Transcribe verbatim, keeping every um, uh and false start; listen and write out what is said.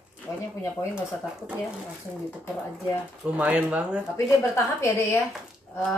Pokoknya punya poin gak usah takut ya, langsung ditukar aja. Lumayan banget. Tapi dia bertahap ya, Dek ya.